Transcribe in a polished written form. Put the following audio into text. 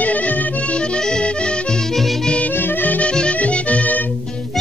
(no speech)